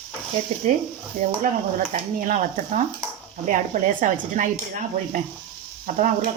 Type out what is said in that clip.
சேர்த்துட்டு இதை உருளைக்கிழங்கு கொஞ்சம் தண்ணியெல்லாம் வற்றட்டும். அப்படியே அடுப்பை லேசாக வச்சுட்டு நான் இப்படி தாங்க பொரிப்பேன். அப்போ தான்.